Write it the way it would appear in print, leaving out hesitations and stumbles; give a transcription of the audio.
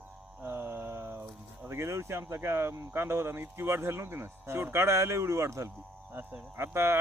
आता गेल्या वर्षी आमचा काय कांदा होता ना, इतकी वाढ झाली नव्हती ना, शेवट काढायला एवढी वाढ झाली. असं का? आता.